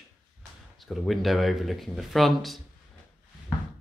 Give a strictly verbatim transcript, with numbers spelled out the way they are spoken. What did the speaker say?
It's got a window overlooking the front.